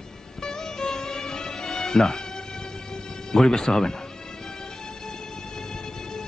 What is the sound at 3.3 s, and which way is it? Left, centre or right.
Speech, centre.